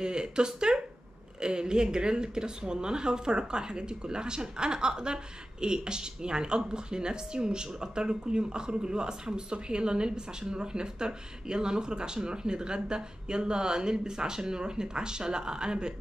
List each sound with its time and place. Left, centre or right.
0.0 s speech: right